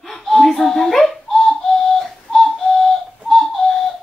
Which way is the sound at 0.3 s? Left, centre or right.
Centre.